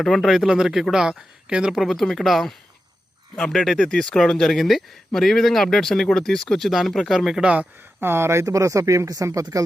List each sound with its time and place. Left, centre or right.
0.0 s speech: centre
1.7 s speech: centre
8.0 s speech: right